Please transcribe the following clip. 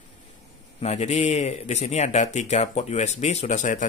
Nah, jadi di sini ada 3 port USB sudah saya